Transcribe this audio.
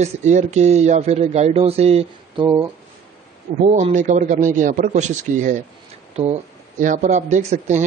Air के या फिर गाइडों से, तो वो हमने कवर करने की यहाँ पर कोशिश की है। तो यहाँ पर आप देख सकते हैं।